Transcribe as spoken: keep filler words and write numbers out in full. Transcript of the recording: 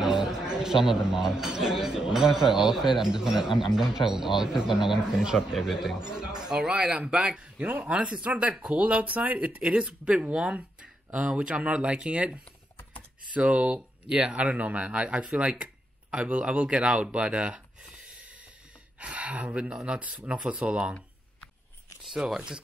Uh, some of them are. I'm not gonna try all of it. I'm just gonna I'm, I'm gonna try all of it, but I'm not gonna finish up everything. All right, I'm back. You know, honestly, it's not that cold outside. It, it is a bit warm, uh, which I'm not liking it. So yeah, I don't know, man. I, I feel like I will I will get out, but uh, but not, not, not for so long. So I just